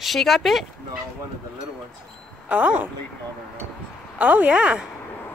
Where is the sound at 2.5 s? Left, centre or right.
Right.